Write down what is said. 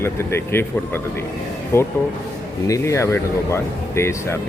കേരളത്തിന്റെ K phone പദ്ധതി. Photo നിലയ Venugopal, Deshabhimani.